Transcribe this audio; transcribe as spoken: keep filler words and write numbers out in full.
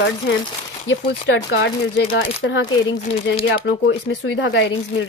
हैं, ये full stud card मिल जाएगा, इस तरह के इयरिंग्स मिल जाएंगे आप लोगों को, इसमें सुई धागा इयरिंग्स मिल।